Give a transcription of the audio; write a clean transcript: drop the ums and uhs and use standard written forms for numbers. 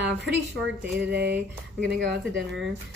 Pretty short day today. I'm gonna go out to dinner.